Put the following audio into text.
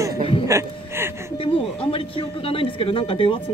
でもあんまり記憶がないんですけど、なんか電話つ